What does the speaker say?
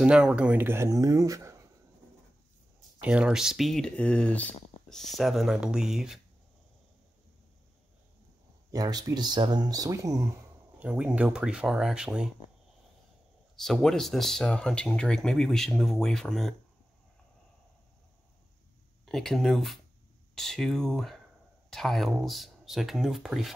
So now we're going to go ahead and move. And our speed is 7, I believe. Yeah, our speed is 7, so we can go pretty far actually. So what is this hunting drake? Maybe we should move away from it. It can move 2 tiles, so it can move pretty far.